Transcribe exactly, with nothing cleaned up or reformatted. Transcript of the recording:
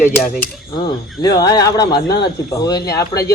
ગયા છે. હમ લ્યો, આ આપણા માધના નથી પાછા. એટલે આપણા.